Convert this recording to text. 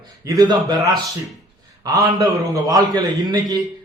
இதுதான் பெராஷிம். ஆண்டவர் உங்க வாழ்க்கையில இன்னைக்கு